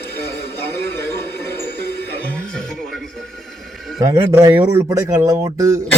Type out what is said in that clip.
താങ്കളുടെ ഡ്രൈവർ ഉൾപ്പെടെ കള്ളവോട്ട് കള്ളവോട്ട്.